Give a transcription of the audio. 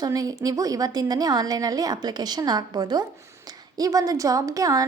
So ನೀವು ಇವತ್ತಿಂದನೇ ಆನ್ಲೈನಲ್ಲಿ application ಹಾಕ್ಬೋದು. ಈ ಒಂದು ಜಾಬ್ಗೆ.